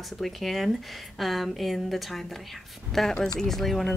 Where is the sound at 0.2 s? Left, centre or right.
Centre.